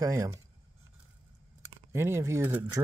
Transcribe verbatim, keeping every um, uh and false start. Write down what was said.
I am. Any of you that dream.